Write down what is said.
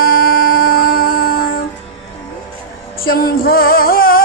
Shambho.